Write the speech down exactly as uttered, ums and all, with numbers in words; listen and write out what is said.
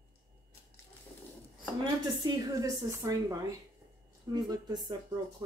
So I'm gonna have to see who this is signed by. Let me look this up real quick.